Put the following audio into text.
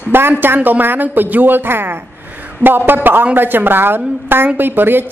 បានច័ន្ទកុមារនឹងពយល់ថា បបិទ្ធព្រះអង្គដ៏ចម្រើន តាំងពីព្រះរា